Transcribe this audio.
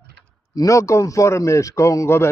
No conformes con gobernar.